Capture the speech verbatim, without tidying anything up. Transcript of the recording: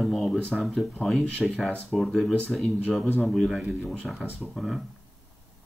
ما به سمت پایین شکست خورده، مثل اینجا، بذارم با یه رنگ دیگه مشخص بکنم.